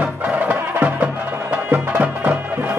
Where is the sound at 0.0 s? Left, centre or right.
Right.